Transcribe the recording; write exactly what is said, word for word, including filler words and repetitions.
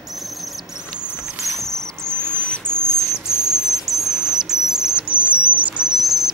(no speech)